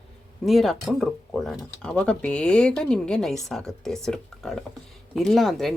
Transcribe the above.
ನೀರು ಹಾಕ್ಕೊಂಡು ರುಬ್ಕೊಳ್ಳೋಣ. ಆವಾಗ ಬೇಗ ನಿಮಗೆ ನೈಸ್ ಆಗುತ್ತೆ ಹೆಸರು ಕಾಳು. ಇಲ್ಲ ಅಂದರೆ.